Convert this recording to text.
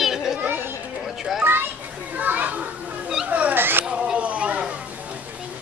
You wanna try?